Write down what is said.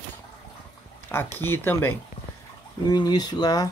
Aqui também. No início lá.